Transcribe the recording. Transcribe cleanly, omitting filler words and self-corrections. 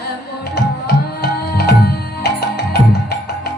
Ram.